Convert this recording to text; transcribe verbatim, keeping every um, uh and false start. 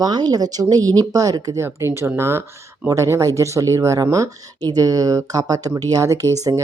வாயில் வச்சோடனே இனிப்பாக இருக்குது அப்படின்னு சொன்னால் உடனே வைத்தியர் சொல்லிடுவாராமா, இது காப்பாற்ற முடியாத கேஸுங்க.